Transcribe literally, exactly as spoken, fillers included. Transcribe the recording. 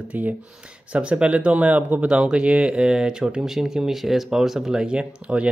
है। सबसे पहले तो मैं आपको बताऊं कि ये छोटी मशीन की पावर सप्लाई है और।